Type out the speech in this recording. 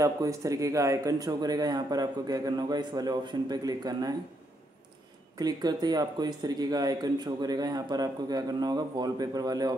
आपको इस तरीके का आइकन शो करेगा। यहाँ पर आपको क्या करना होगा, इस वाले ऑप्शन पे क्लिक करना है। क्लिक करते ही आपको इस तरीके का आइकन शो करेगा। यहाँ पर आपको क्या करना होगा, वॉलपेपर वाले।